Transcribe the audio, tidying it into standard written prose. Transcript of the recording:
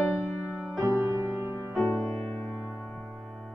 (no speech)